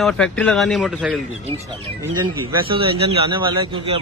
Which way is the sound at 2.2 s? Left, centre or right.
Centre.